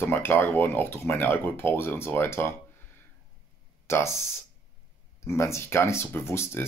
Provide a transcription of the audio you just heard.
Mal klar geworden, auch durch meine Alkoholpause und so weiter, dass man sich gar nicht so bewusst ist.